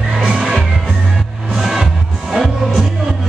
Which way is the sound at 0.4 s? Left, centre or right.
Centre.